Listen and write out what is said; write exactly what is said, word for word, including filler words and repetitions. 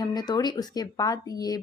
हमने तोड़ी, उसके बाद ये।